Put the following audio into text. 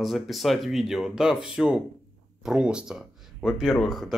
Записать видео. Да, все просто. Во-первых,